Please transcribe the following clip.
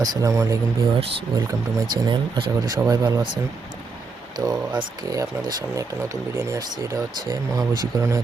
আসসালামু আলাইকুম viewers, welcome to my channel. আশা করি সবাই ভালো আছেন। তো আজকে আপনাদের সামনে একটা নতুন ভিডিও নিয়ে আসছি। এটা হচ্ছে মহাবশীকরণের।